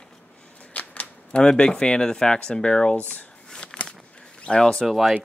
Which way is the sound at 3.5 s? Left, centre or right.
Centre.